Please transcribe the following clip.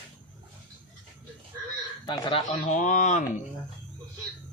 ตั้งกระทะฮ้อนๆ